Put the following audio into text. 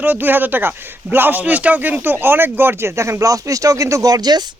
2000 টাকা। ব্লাউজ পিসটাও কিন্তু অনেক গর্জেস, দেখেন ব্লাউজ পিসটাও কিন্তু গর্জেস।